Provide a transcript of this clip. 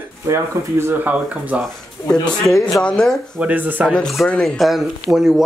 Wait, I'm confused of how it comes off. It stays on there. What is the science? And it's burning. And when you